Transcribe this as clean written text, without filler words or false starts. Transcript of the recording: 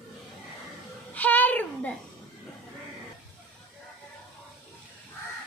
Herb.